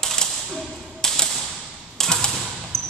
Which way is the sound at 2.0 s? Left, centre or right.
Centre.